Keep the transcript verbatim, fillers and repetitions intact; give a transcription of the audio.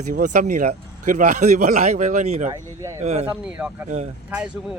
สิบ่ซ้ำนี่ล่ะคิดว่าสิบ่หลายไปกว่านี้ดอก ไปเรื่อยๆ เออ บ่ซ้ำนี่ดอกครับ เออ ไทยซุมือ